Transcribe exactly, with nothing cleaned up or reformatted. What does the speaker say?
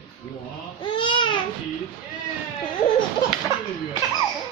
我，杨迪，月月。